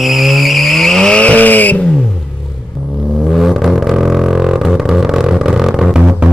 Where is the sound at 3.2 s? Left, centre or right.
Centre.